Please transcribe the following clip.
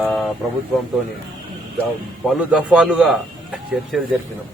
ప్రభుత్వంతో పలు దఫాలుగా చర్చలు జరిపినాం.